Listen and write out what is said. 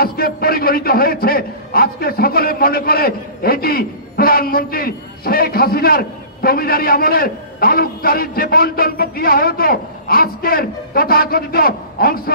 আজকে পরিগণিত হয়েছে। আজকে সকলে মনে করে এটি প্রধানমন্ত্রী শেখ হাসিনার জমিদারি আমলের তালুকদারির যে বন্টন প্রক্রিয়া হতো, আজকের তথাকথিত অংশ।